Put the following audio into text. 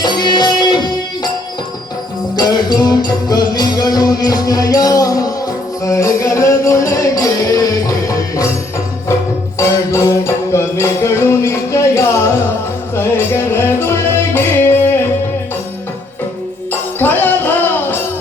ಕಡು ಕಲಿಗಳು ನಿಶ್ಚಯ ಸಗರದೊಳಗೆ, ಕಡು ಕಲಿಗಳು ನಿಶ್ಚಯ ಸಗರದೊಳಗೆ. ಕಳರ.